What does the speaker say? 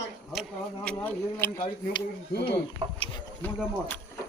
एक लाईन गाडीत नेऊ.